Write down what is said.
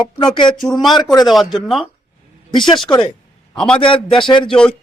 স্বপ্নকে চুরমার করে দেওয়ার জন্য, বিশেষ করে আমাদের দেশের যে